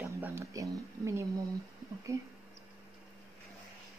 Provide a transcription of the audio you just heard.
Banget, yang minimum, oke.